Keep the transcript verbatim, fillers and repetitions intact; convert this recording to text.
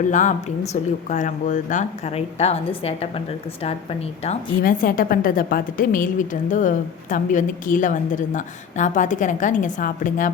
அப்படின்னு சொல்லி உட்காரும்போது தான் கரெக்டாக வந்து சேட்டை பண்ணுறதுக்கு ஸ்டார்ட் பண்ணிட்டான். இவன் சேட்டை பண்ணுறதை பார்த்துட்டு மேல் வீட்டிலேருந்து தம்பி வந்து கீழே வந்திருந்தான். நான் பார்த்துக்கிறேன்க்கா, நீங்கள் சாப்பிடுங்க.